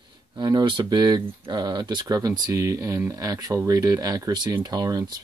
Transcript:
I noticed a big discrepancy in actual rated accuracy and tolerance.